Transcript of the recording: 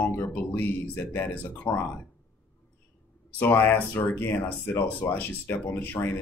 Longer believes that that is a crime. So I asked her again, I said, oh, so I should step on the train.